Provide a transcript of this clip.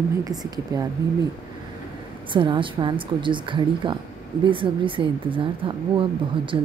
है किसी के प्यार में स्वराज फैंस को जिस घड़ी का बेसब्री से इंतज़ार था वो अब बहुत जल्द।